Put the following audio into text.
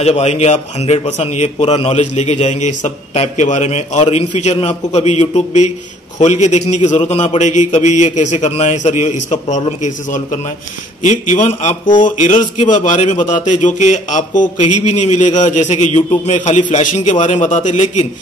जब आएंगे आप 100% ये पूरा नॉलेज लेके जाएंगे सब टाइप के बारे में, और इन फ्यूचर में आपको कभी यूट्यूब भी खोल के देखने की जरूरत ना पड़ेगी, कभी ये कैसे करना है सर, ये इसका प्रॉब्लम कैसे सॉल्व करना है। इवन आपको एरर्स के बारे में बताते हैं जो कि आपको कहीं भी नहीं मिलेगा, जैसे कि यूट्यूब में खाली फ्लैशिंग के बारे में बताते, लेकिन।